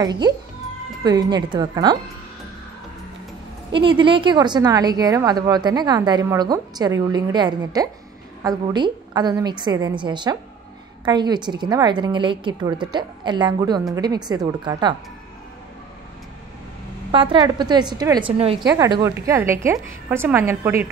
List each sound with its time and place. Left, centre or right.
1.0 s a woman's voice: centre
3.7 s a woman's voice: right
17.1 s a woman's voice: right